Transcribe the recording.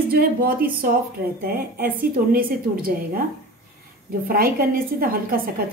जो है बहुत ही सॉफ्ट रहता है, ऐसी तोड़ने से टूट जाएगा, जो फ्राई करने से तो हल्का सख्त।